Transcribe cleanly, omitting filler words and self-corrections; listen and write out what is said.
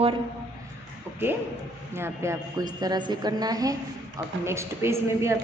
Okay, यहाँ पे आपको इस तरह से करना है। अब नेक्स्ट पेज में भी आप।